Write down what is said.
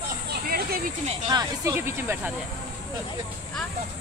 पेड़ के बीच में, हाँ इसी के बीच में बैठा दे।